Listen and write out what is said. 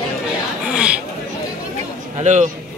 Hello.